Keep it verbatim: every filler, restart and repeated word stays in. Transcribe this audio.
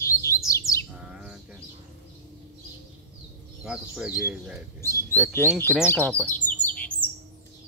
Ah, entendi. Quanto freguês aí, filho? Isso aqui é encrenca, rapaz.